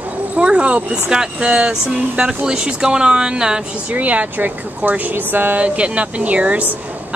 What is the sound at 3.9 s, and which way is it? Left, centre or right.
Speech, right.